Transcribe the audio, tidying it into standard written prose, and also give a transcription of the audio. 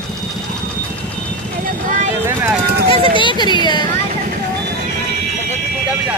कैसे देख रही है?